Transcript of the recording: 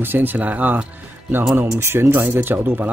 掀起来啊，然后呢，我们旋转一个角度把它。